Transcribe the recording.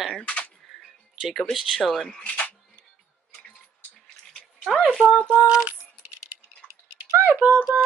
There. Jacob is chilling. Hi, Baba. Hi, Baba.